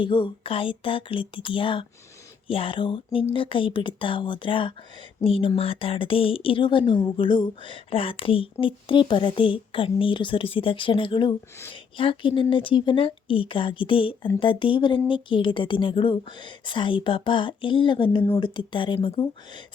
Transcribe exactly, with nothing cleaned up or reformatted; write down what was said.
ಕಾಯುತ್ತಾ ಕುಳಿತಿದೆಯಾ? ಯಾರೋ ನಿನ್ನ ಕೈ ಬಿಡ್ತಾ ಹೋದ್ರಾ? ನೀನು ಮಾತಾಡದೆ ಇರುವ ನೋವುಗಳು, ರಾತ್ರಿ ನಿದ್ರೆ ಬರದೆ ಕಣ್ಣೀರು ಸುರಿಸಿದ ಕ್ಷಣಗಳು, ಯಾಕೆ ನನ್ನ ಜೀವನ ಹೀಗಾಗಿದೆ ಅಂತ ದೇವರನ್ನೇ ಕೇಳಿದ ದಿನಗಳು. ಸಾಯಿಬಾಬಾ ಎಲ್ಲವನ್ನು ನೋಡುತ್ತಿದ್ದಾರೆ ಮಗು.